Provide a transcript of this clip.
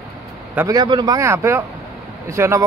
Tapi kayak penumpangnya apa yuk? Iso napa?